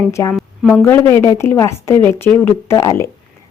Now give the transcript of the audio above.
मंगळवेढ्यातील वास्तव्याचे वृत्त आले.